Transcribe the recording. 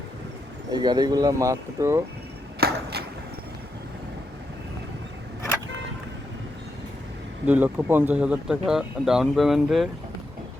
এই গাড়িগুলো মাত্র 2,50,000 টাকা ডাউন পেমেন্টে।